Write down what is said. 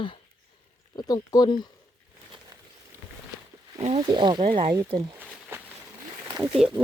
บ่ต้องกลน อ๋อ สิออกหลายๆ อยู่ตัวนี้ มันสิ